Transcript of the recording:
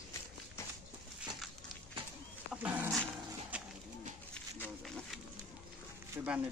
त्यो बाँध्ने।